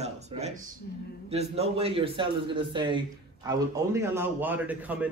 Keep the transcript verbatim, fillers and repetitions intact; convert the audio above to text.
Cells, right? Yes. Mm-hmm. There's no way your cell is gonna say, I will only allow water to come in.